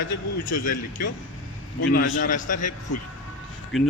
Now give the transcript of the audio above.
Sadece bu üç özellik yok. Onun haricinde araçlar hep full. Gündüz.